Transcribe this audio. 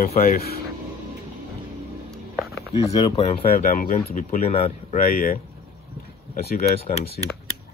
This is 0.5 that I'm going to be pulling out right here, as you guys can see.